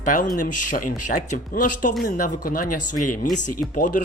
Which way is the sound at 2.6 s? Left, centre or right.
Left.